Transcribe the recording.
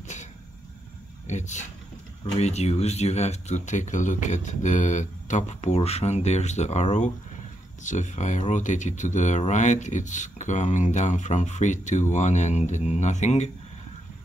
It's reduced. You have to take a look at the top portion. There's the arrow. So if I rotate it to the right, it's coming down from 3 to 1 and nothing.